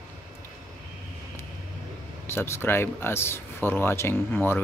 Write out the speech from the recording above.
Subscribe us for watching more.